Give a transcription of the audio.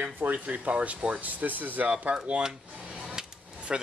M43 Powersports. This is part one for the